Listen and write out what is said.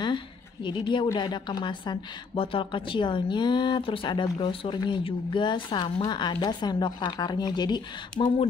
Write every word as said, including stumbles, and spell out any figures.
Jadi dia udah ada kemasan botol kecilnya, terus ada brosurnya juga, sama ada sendok takarnya. Jadi memudahkan.